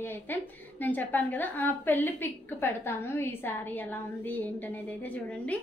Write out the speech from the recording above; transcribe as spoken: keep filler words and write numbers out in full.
అయితే నేను చెప్పాను కదా, ఆ పెళ్లి పిక్ పెడతాను, ఈ శారీ ఎలా ఉంది ఏంటనేది అయితే చూడండి.